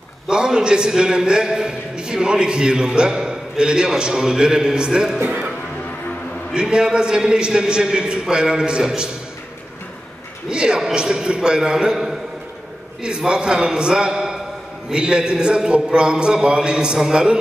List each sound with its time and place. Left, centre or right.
0.3 s a man's voice: centre
6.5 s a man's voice: centre
10.5 s a man's voice: centre